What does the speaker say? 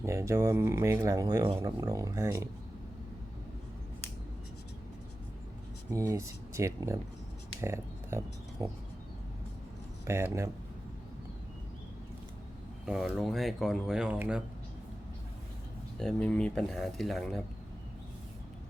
เดี๋ยวจะว่าเมคหลังหวยออกนะครับลงให้27นะครับ8/68นะครับ ก็ลงให้ก่อนหวยออกนะครับ จะไม่มีปัญหาทีหลังนะครับ